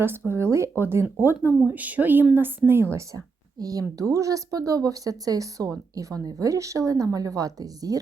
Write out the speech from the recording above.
Розповіли один одному, що їм наснилося. Їм дуже сподобався цей сон, і вони вирішили намалювати зірки.